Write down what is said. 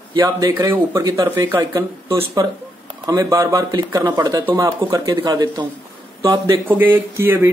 ये आप देख रहे हो ऊपर की तरफ एक आइकन, तो इस पर हमें बार बार क्लिक करना पड़ता है। तो मैं आपको करके दिखा देता हूँ। तो आप देखोगे कि ये